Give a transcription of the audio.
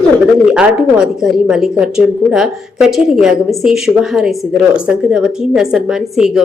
ಸಂದರ್ಭದಲ್ಲಿ ಆರ್ಟಿಒ ಅಧಿಕಾರಿ ಮಲ್ಲಿಕಾರ್ಜುನ್ ಕೂಡ ಕಚೇರಿಗೆ ಆಗಮಿಸಿ ಶುಭ ಹಾರೈಸಿದರು. ಸಂಘದ ವತಿಯಿಂದ ಸನ್ಮಾನಿಸಿ.